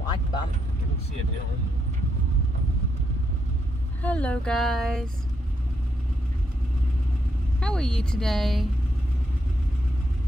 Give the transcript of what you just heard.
White bum. I can see it here. Hello guys. How are you today?